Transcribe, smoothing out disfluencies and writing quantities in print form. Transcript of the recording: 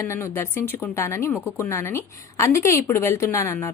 దర్శించుకుంటానని మొక్కుకున్నానని, అందుకే ఇప్పుడు వెళ్తున్నానన్నారు.